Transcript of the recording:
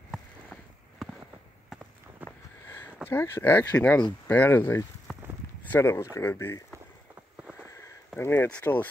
It's actually not as bad as I said it was going to be. I mean, it's still a